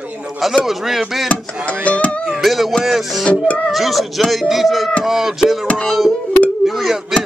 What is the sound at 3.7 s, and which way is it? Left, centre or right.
Speech, centre.